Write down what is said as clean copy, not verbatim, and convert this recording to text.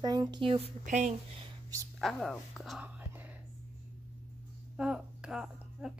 Thank you for paying. Oh, God. Oh, God. Okay.